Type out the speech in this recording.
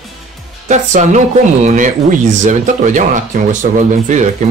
Terza non comune, Whis. Intanto vediamo un attimo questo Golden Freezer perché